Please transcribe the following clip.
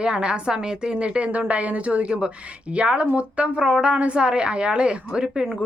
ആ സമയത്ത്. എന്നിട്ട് എന്തുണ്ടായി എന്ന് ചോദിക്കുമ്പോൾ ഇയാൾ മൊത്തം ഫ്രോഡാണ് സാറേ, അയാൾ ഒരു പെൺകുട്ടി.